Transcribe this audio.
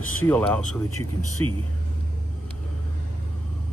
Seal out so that you can see.